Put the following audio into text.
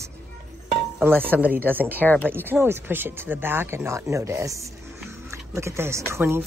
Unless somebody doesn't care, but you can always push it to the back and not notice. Look at this, 20.